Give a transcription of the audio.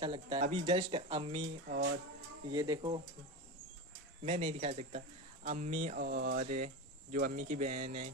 लगता है। अभी जस्ट अम्मी और ये देखो, मैं नहीं दिखा सकता, अम्मी और जो अम्मी की बहन है।